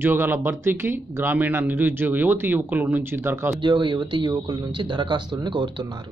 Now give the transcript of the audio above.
ఉద్యోగాల భర్తీకి గ్రామీణ నిరుద్యోగ యువతీ యువకుల నుంచి దరఖాస్తు. ఉద్యోగ యువతీ యువకుల నుంచి దరఖాస్తుల్ని కోరుతున్నారు.